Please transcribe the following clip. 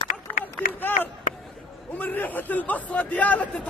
حقرة الدينار ومن ريحة البصرة ديالة.